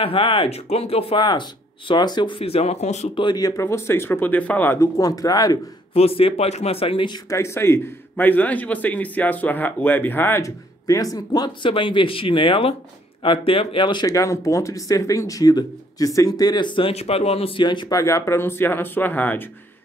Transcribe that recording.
Rádio, como que eu faço? Só se eu fizer uma consultoria para vocês, para poder falar. Do contrário, você pode começar a identificar isso aí. Mas antes de você iniciar a sua web rádio, pensa em quanto você vai investir nela até ela chegar no ponto de ser vendida, de ser interessante para o anunciante pagar para anunciar na sua rádio.